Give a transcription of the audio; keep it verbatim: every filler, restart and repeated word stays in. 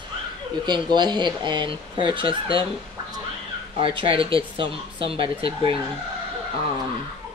You can go ahead and purchase them or try to get some somebody to bring um.